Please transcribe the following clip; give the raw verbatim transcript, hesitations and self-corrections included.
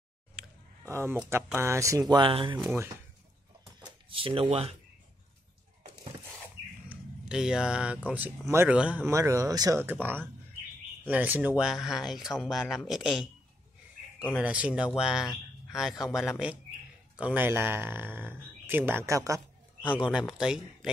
À, một cặp uh, Shinwa mọi người, Shindaiwa thì uh, con mới rửa mới rửa sơ cái vỏ này là Shindaiwa hai không ba lăm ét e, con này là Shindaiwa hai không ba lăm S, con này là phiên bản cao cấp hơn con này một tí. Đây.